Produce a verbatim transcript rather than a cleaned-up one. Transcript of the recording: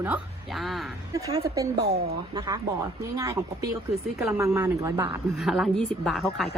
เนาะจ้านะคะจะเป็นบ่อนะคะบ่อง่ายๆของป๊อปปี้ก็คือซื้อกระมังมา ร้อย บาทนะคะร้าน ยี่สิบ บาทเขาขาย